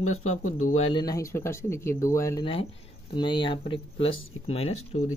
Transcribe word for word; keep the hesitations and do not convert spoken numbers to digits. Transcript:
दोस्तों आपको दो वायर लेना है इस प्रकार से। देखिए दो वायर लेना है, तो मैं यहाँ पर एक प्लस एक माइनस, तो।